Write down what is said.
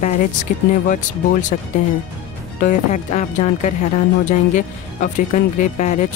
Parrots कितने words बोल सकते हैं? तो ये फैक्ट आप जानकर हैरान हो जाएंगे। African grey parrots.